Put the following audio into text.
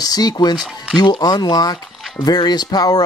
Sequence, you will unlock various power.